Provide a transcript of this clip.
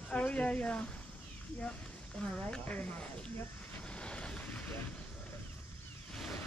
Oh, yeah. Yep. Am I right or am I right? Yep.